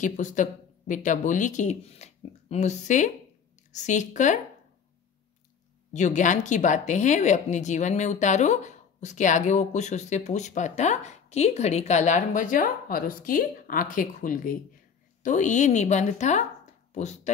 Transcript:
कि पुस्तक बेटा बोली कि मुझसे सीखकर जो ज्ञान की बातें हैं वे अपने जीवन में उतारो। उसके आगे वो कुछ उससे पूछ पाता कि घड़ी का अलार्म बजा और उसकी आंखें खुल गई। तो ये निबंध था पुस्तक।